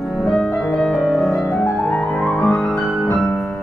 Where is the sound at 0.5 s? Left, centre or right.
Centre.